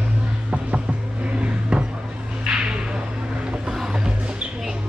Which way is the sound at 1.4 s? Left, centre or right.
Right.